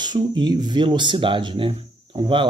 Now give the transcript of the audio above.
E velocidade, né? Então vai lá.